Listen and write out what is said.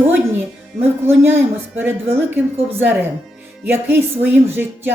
Сьогодні ми вклоняємось перед великим Кобзарем, який своїм життям.